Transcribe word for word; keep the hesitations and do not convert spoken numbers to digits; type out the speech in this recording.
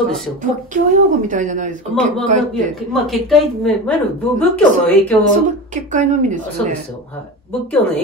ですよ。仏教用語みたいじゃないですか。まあまあまあ、結界って。まあ、結界、いわゆる仏教の影響。その結界のみですよね。そうですよ。はい。仏教の。